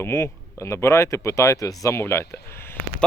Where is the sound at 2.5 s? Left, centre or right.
Left.